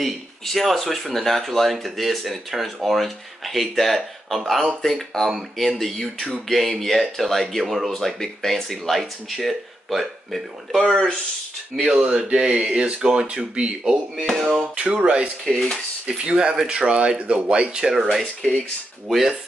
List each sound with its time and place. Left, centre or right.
0.0 s speech: centre
5.3 s speech: centre
5.8 s speech: centre
11.7 s speech: centre
12.0 s speech: right
14.1 s speech: centre
14.8 s speech: right
15.4 s speech: centre
16.1 s speech: right
19.0 s speech: centre